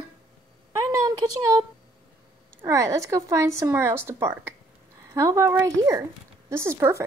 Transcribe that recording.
I know, I'm catching up. Alright, let's go find somewhere else to park. How about right here? This is perfect.